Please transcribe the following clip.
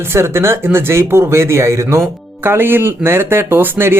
മത്സരത്തിന് ഇന്ന് ജയ്പൂർ വേദിയായിരുന്നു. കളിയിൽ നേരത്തെ ടോസ് നേടിയ